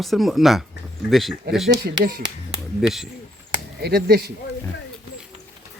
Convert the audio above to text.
না, দেশি। দেশি। এটা দেশি, দেশি। দেশি। এটা দেশি।